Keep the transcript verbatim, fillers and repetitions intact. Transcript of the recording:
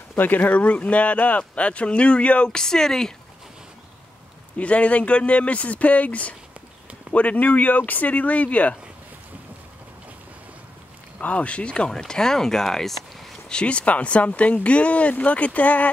Look at her rooting that up. That's from New York City. Is anything good in there, Missus Pigs? What did New York City leave you? Oh, she's going to town, guys. She's found something good. Look at that.